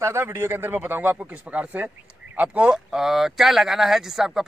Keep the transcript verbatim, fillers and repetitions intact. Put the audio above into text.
था वीडियो के अंदर मैं बताऊंगा आपको किस प्रकार से आपको आ, क्या लगाना है जिससे आपका।